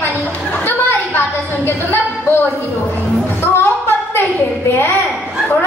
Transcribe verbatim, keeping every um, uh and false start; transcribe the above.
तुम्हारी बातें सुन के तो मैं बोर ही हो गई हूँ। तो आओ पत्ते खेलते हैं। थोड़ा।